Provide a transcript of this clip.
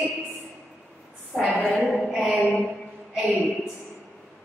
6, 7, and 8.